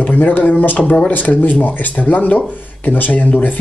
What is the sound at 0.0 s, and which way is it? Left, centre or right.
Speech, left.